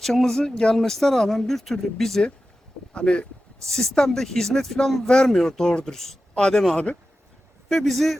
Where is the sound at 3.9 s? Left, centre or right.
Centre.